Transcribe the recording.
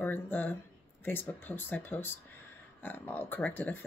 or the Facebook posts I post. I'll correct it if